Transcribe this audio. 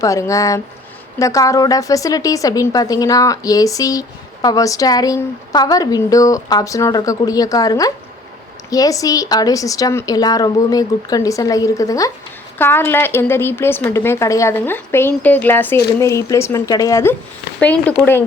பாருங்கள். இந்த காரோட ஃபெசிலிட்டிஸ் அப்படின்னு பார்த்தீங்கன்னா AC, power steering, power window ஆப்ஷனோட இருக்கக்கூடிய காருங்க. AC, audio system எல்லாம் ரொம்பவுமே குட் கண்டிஷனில் இருக்குதுங்க. காரில் எந்த ரீப்ளேஸ்மெண்ட்டுமே கிடையாதுங்க. பெயிண்ட்டு, கிளாஸு எதுவுமே ரீப்ளேஸ்மெண்ட் கிடையாது. பெயிண்ட்டு கூட.